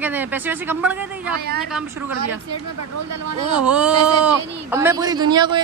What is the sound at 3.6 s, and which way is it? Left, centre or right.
Speech, centre.